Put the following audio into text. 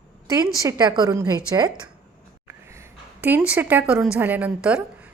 3 शिट्या करून घ्यायच्या आहेत. 3 शिट्या करून झाल्यानंतर.